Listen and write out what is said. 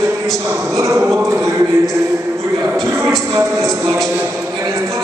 You some political what to do is. We got 2 weeks left in this election, and there's plenty.